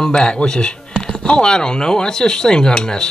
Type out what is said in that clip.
Back, which is, oh, I don't know, that just seems unnecessary.